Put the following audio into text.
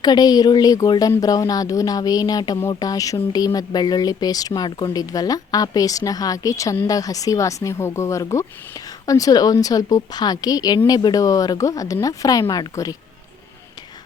ಈ ಕಡೆ ಈರುಳ್ಳಿ ಗೋಲ್ಡನ್ ಬ್ರೌನ್ ಆದವು. ನಾವೇನು ಟೊಮೊಟೊ, ಶುಂಠಿ ಮತ್ತು ಬೆಳ್ಳುಳ್ಳಿ ಪೇಸ್ಟ್ ಮಾಡ್ಕೊಂಡಿದ್ವಲ್ಲ, ಆ ಪೇಸ್ಟ್ನ ಹಾಕಿ ಚೆಂದಾಗಿ ಹಸಿ ವಾಸನೆ ಹೋಗೋವರೆಗೂ ಒಂದು ಸ್ವಲ್ಪ ಉಪ್ಪು ಹಾಕಿ ಎಣ್ಣೆ ಬಿಡುವವರೆಗೂ ಅದನ್ನು ಫ್ರೈ ಮಾಡ್ಕೊರಿ.